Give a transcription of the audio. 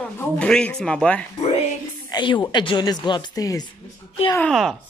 Bricks, my boy. Bricks. Hey, yo, Joe, let's go upstairs. Yeah.